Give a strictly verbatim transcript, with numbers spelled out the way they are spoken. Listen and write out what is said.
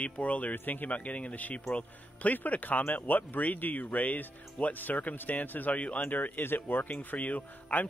Sheep world, or you're thinking about getting in the sheep world, please put a comment. What breed do you raise? What circumstances are you under? Is it working for you? I'm